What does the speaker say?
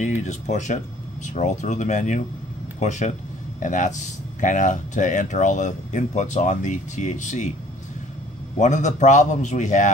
You just push it, scroll through the menu, push it, and that's kind of to enter all the inputs on the THC. One of the problems we have